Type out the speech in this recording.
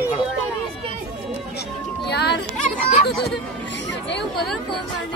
यार। ये ऊपर फोन।